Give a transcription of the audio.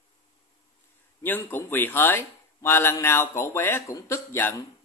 Nhưng cũng vì thế mà lần nào cậu bé cũng tức giận.